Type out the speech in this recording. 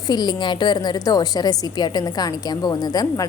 Filling ആയിട്ട് വരുന്നൊരു dosa recipe ആയിട്ട് ഇന്ന് കാണിക്കാൻ പോകുന്നത്.